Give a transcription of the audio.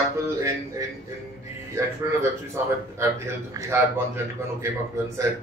In the Entrepreneur Web3 Summit at the Hilton, we had one gentleman who came up to and said,